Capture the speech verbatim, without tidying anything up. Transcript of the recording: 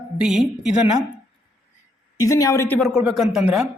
B. ಇದನ್ನು ಇದನ್ನ ಯಾವ ರೀತಿ ಬರ್ಕೊಳ್ಬೇಕಂತಂದ್ರೆ.